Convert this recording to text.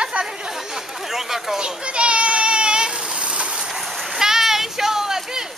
される。いろんな顔の。いくでー。最初はグー。